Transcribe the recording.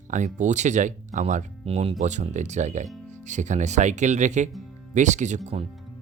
আমি পৌঁছে যাই আমার মন পছন্দের জায়গায়। সেখানে সাইকেল রেখে বেশ কিছুক্ষণ।